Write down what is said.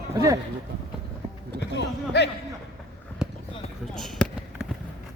화이팅! 그렇지.